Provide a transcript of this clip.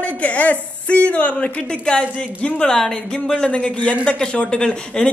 SC എന്ന് പറഞ്ഞ കിട്ടിക്കാഴ്ച ഗിംബിളാണ്. ഗിംബിളിൽ നിങ്ങൾക്ക് എന്തൊക്കെ ഷോട്ടുകൾ എനിക്ക്